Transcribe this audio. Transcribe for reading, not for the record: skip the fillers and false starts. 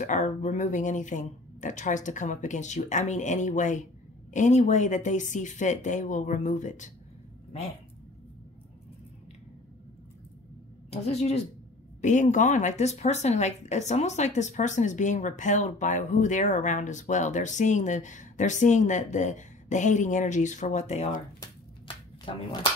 Are removing anything that tries to come up against you. I mean, any way that they see fit, they will remove it. Man. This is you just being gone. Like this person, like it's almost like this person is being repelled by who they're around as well. They're seeing the hating energies for what they are. Tell me more.